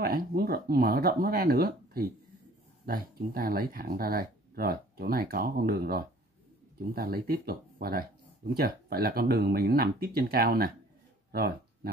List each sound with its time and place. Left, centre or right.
0.0 s speech: right